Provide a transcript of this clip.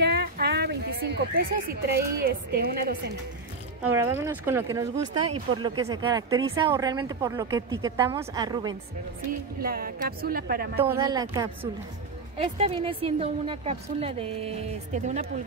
A 25 pesos y trae una docena. Ahora vámonos con lo que nos gusta y por lo que se caracteriza o realmente por lo que etiquetamos a Rubens. Sí, la cápsula para maquinita. Toda la cápsula. Esta viene siendo una cápsula de una pulgada.